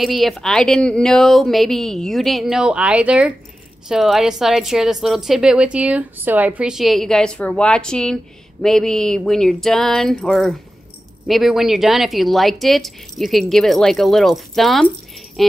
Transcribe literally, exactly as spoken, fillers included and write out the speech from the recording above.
Maybe if I didn't know, maybe you didn't know either. So I just thought I'd share this little tidbit with you. So I appreciate you guys for watching. Maybe when you're done, or maybe when you're done, if you liked it, you could give it like a little thumb.